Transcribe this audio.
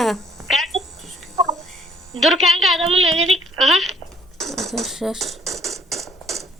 Kanka, dur kanka, adamın önüne. Aha. Arkadaşlar.